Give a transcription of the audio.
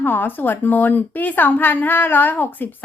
หอสวดมนต์ ปี 2562